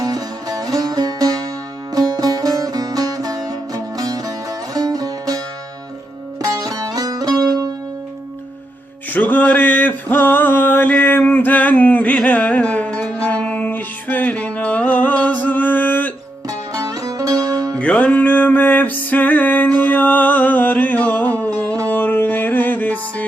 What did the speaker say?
Şu garip halimden bilen işveli nazlı, gönlüm hep seni arıyor, neredesin?